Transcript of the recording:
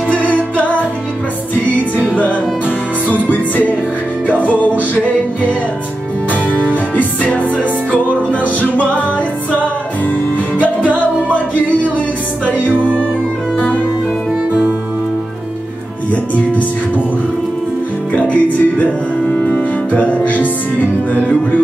Так непростительно судьбы тех, кого уже нет. И сердце скорбно сжимается, когда у могилы стою. Я их до сих пор, как и тебя, так же сильно люблю.